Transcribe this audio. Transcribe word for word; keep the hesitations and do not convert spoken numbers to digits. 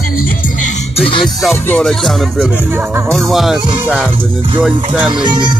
Big Nick South Florida accountability, y'all. Unwind sometimes and enjoy your family and your